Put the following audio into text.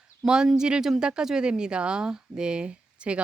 먼지를 좀 닦아줘야 됩니다. 네, 제가.